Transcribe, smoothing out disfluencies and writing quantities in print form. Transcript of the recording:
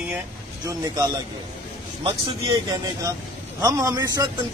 है जो निकाला गया। मकसद ये कहने का, हम हमेशा।